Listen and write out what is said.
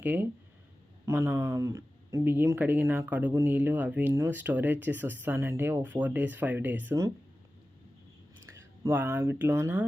మన బియ్యం కడిగిన కడుగు నీళ్ళు అవి స్టోరేజ్ చేసి వస్తానండి. ఓ 4 డేస్ 5 డేస్. వీటిలోన.